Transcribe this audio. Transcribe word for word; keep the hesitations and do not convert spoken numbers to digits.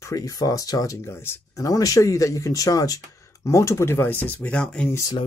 Pretty fast charging, guys. And I want to show you that you can charge multiple devices without any slow.